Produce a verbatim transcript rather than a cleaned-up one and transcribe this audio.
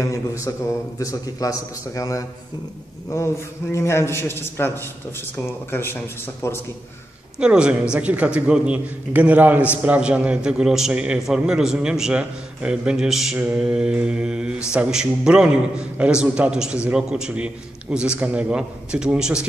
Nie był wysoko, wysokiej klasy postawiony. No, nie miałem gdzie się jeszcze sprawdzić. To wszystko okaże się na Mistrzostwach Polski. No rozumiem, za kilka tygodni generalny sprawdzian tegorocznej formy. Rozumiem, że będziesz z całych sił bronił rezultatu sprzed roku, czyli uzyskanego tytułu mistrzowskiego.